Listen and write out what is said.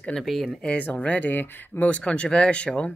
Going to be and is already most controversial.